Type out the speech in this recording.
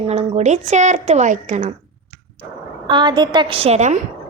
കൂടി ചേർത്ത് വായിക്കണം. ആദ്യത്തെ അക്ഷരം.